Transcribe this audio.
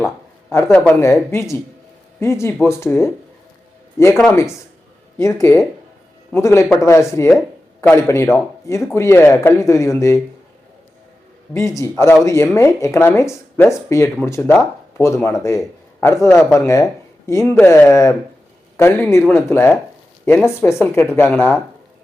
அடுத்ததாக பாருங்கள், PG post economics, இதுக்கு முதுகலை பட்டதாசிரியர் காலி பணியிடம். இதுக்குரிய கல்வி தகுதி வந்து பிஜி, அதாவது MA economics plus BEd முடிச்சிருந்தா போதுமானது. அடுத்ததாக பாருங்கள், இந்த கல்வி நிறுவனத்தில் என்ன ஸ்பெஷல் கேட்டிருக்காங்கன்னா,